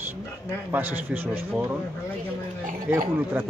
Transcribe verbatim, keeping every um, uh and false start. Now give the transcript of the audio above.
πάσης φύσεως φόρων. Έχουν οι τραπεζίτες.